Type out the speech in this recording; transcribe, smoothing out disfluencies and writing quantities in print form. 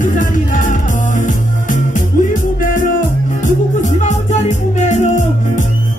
Kutarira uri mubero, ukukuziva utori mubero.